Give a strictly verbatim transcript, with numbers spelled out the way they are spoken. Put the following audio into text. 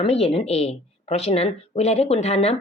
ำไม่เย็นนั่นเอง เพราะฉะนั้นเวลาที่คุณทานน้ำ